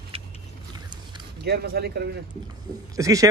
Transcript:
गैर मसाले करवी ना। इसकी शेप।